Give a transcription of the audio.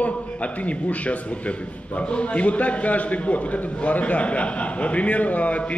А ты не будешь сейчас вот это. Да. И вот так каждый год, вот этот бардак, да. Например,